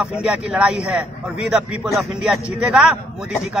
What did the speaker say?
India की लड़ाई है और we the people of India जीतेगा, मोदी जी का।